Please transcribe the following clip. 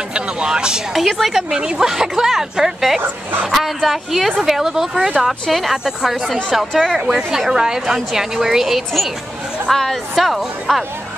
In the wash. He's like a mini black lab, perfect. And he is available for adoption at the Carson Shelter, where he arrived on January 18th.